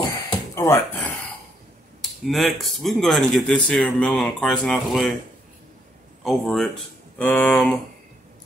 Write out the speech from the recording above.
All right. Next, we can go ahead and get this here, Melanochrysin out the way. Over it.